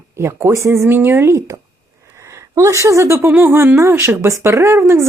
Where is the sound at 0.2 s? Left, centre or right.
Right.